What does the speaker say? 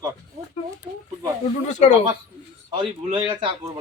Sorry, ভুল হয়ে গেছে, আর করবো।